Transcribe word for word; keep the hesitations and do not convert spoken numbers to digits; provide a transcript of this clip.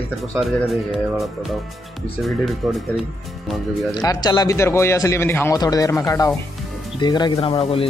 तेरे को सारी जगह देखे है बड़ा पड़ा इससे वीडियो रिकॉर्ड करी वहाँ भी आ। यार चल अभी तेरे को ये असली में दिखाऊंगा थोड़ी देर में, खड़ा हो। देख रहा है कितना बड़ा कॉलेज।